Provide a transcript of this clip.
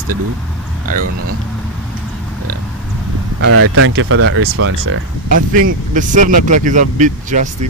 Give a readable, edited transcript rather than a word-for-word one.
To do. I don't know. Yeah. All right, thank you for that response, sir. I think the 7 o'clock is a bit drastic.